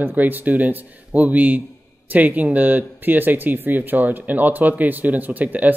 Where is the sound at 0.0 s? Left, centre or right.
Right.